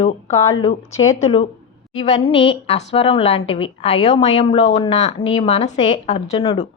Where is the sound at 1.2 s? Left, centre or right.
Left.